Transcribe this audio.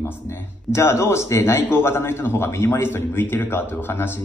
ますね。じゃあどうして内向型の人の方がミニマリストに向いてるかという話。